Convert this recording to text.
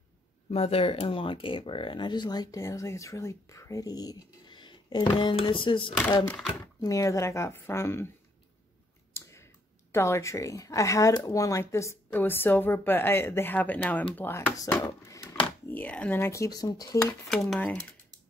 mother-in-law gave her, and I just liked it. I was like, it's really pretty. And then this is a mirror that I got from Dollar Tree. I had one like this. It was silver, but they have it now in black. So yeah. And then I keep some tape for my